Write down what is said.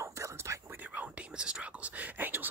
Own villains fighting with your own demons and struggles. Angels.